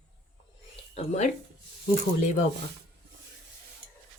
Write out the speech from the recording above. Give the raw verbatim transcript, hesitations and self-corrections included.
আমার ভোলে বাবা।